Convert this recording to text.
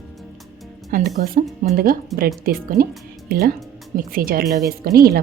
అందుకోసం ముందుగా బ్రెడ్ తీసుకొని ఇలా మిక్సీ జార్లో వేసుకొని ఇలా.